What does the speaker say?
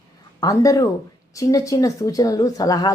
అందరూ చిన్న చిన్న సూచనలు, సలహాలు.